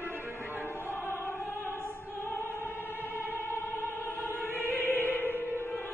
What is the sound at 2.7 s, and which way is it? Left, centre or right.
Music, left.